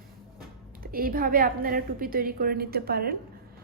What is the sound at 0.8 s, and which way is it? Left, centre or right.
A woman's voice, right.